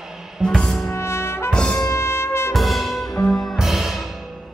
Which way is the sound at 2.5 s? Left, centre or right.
Centre.